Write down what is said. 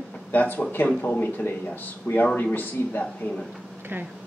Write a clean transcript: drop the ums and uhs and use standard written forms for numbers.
That's what Kim told me today, yes. We already received that payment. Okay.